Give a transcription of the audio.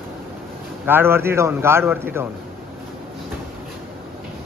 Guard वरती down, guard वरती down.